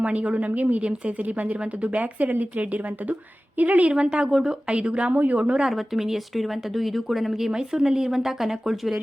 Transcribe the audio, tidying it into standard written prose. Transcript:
ಮಣಿಗಳು ನಮಗೆ ಮೀಡಿಯಂ ಸೈಜಲ್ಲಿ ಬಂದಿರುವಂಥದ್ದು. ಬ್ಯಾಕ್ ಸೈಡಲ್ಲಿ ಥ್ರೆಡ್ ಇರುವಂಥದ್ದು. ಇದರಲ್ಲಿ ಇರುವಂತಹ ಗೋಲ್ಡು 5 ಗ್ರಾಮು 760 ಮಿಲಿಯಷ್ಟು ಇರುವಂಥದ್ದು. ಇದು ಕೂಡ ನಮಗೆ ಮೈಸೂರಿನಲ್ಲಿ ಇರುವಂತಹ ಕನಕ್ ಗೋಲ್ಡ್ ಜ್ಯುವೆಲರಿ.